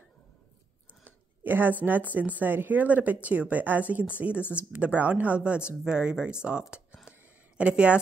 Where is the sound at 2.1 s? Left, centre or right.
Right.